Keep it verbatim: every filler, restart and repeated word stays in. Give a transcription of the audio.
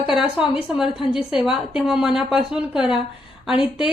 करा स्वामी समर्थांची सेवा तेव्हा मनापासून करा आणि ते.